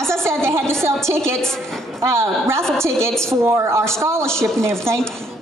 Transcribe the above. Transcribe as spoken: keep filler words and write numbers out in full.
As I said, they had to sell tickets, uh, raffle tickets for our scholarship and everything.